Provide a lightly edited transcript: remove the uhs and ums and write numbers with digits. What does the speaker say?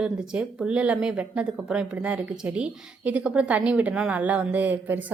இருந்துச்சு. புல் எல்லாமே வெட்டினதுக்கப்புறம் இப்படி தான் இருக்குது செடி. இதுக்கப்புறம் தண்ணி விட்டோம்னா நல்லா வந்து பெருசாக.